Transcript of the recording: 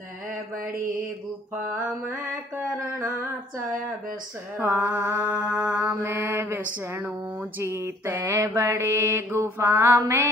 बड़ी गुफा में करना चाहे विश्राम। विष्णु जी ते बड़े गुफा में।